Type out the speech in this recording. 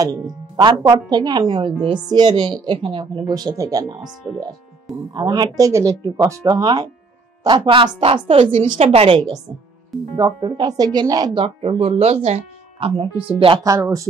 পারিনি। তারপর থেকে আমি ওই যে চেয়ারে এখানে ওখানে বসে থেকে নামাজ পড়ি আর কি। আর হাঁটতে গেলে একটু কষ্ট হয়। তারপর আস্তে আস্তে ওই জিনিসটা বেড়ে গেছে। ডক্টর কাছে গেলে ডক্টর বললো যে আপনার কিছু ব্যথার ওষুধ।